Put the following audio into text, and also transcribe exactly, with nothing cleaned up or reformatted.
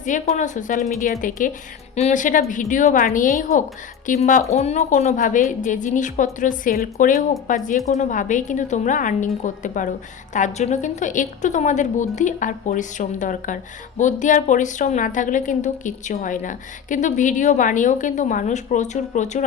যে কোনো social media থেকে, সেটা ভিডিও বানিয়েই হোক কিংবা অন্য কোনোভাবে যে জিনিসপত্র সেল করে হোক বা যে কোনোভাবেই কিন্তু তোমরা আর্নিং করতে পারো। তার জন্য কিন্তু একটু তোমাদের বুদ্ধি আর পরিশ্রম দরকার। বুদ্ধি আর পরিশ্রম না থাকলে কিন্তু কিচ্ছু হয় না। কিন্তু ভিডিও বানিয়েও কিন্তু মানুষ প্রচুর প্রচুর।